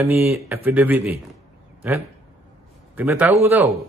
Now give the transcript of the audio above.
Ni affidavit ni. Kan? Kena tahu tau.